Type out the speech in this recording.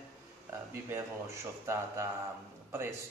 BPER l'ho shortata presto.